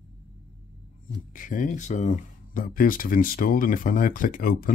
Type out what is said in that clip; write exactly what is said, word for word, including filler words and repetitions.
Okay, so that appears to have installed, and if I now click open,